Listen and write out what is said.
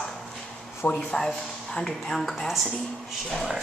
4,500 pound capacity? Sure.